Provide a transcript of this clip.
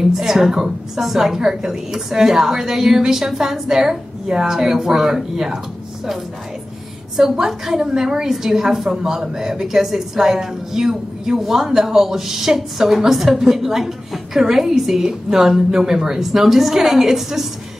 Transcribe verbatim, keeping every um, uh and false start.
Yeah. Circle. So- Sounds like Hercules. So Yeah. were there Eurovision fans there? Cheering Yeah, there were. for you? Yeah. So nice. So what kind of memories do you have from Malmö? Because it's like Um, you you won the whole shit, so it must have been like crazy. None, no memories. No, I'm just kidding. It's just.